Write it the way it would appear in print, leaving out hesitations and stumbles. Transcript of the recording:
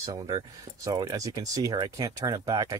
Cylinder. So as you can see here, I can't turn it back. I